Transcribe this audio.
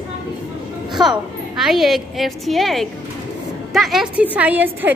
ხო, აი ეგ ერთი ეგ და ერთიც აი ეს.